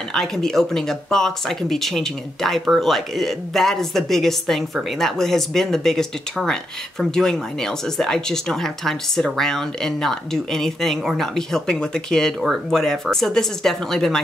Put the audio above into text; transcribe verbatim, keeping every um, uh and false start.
And I can be opening a box, I can be changing a diaper. Like, that is the biggest thing for me. That has been the biggest deterrent from doing my nails, is that I just don't have time to sit around and not do anything or not be helping with a kid or whatever. So this has definitely been my